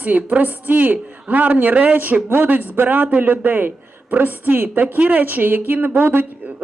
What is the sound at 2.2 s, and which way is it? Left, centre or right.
A woman's voice, right.